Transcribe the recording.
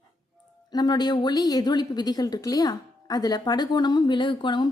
நம்மளுடைய ஒளி எதிரொலிப்பு விதிகள் இருக்கு இல்லையா, அதில் படுகோணமும் விலகு கோணமும்